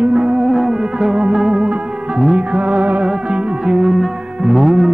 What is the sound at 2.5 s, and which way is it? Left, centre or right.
Music, right.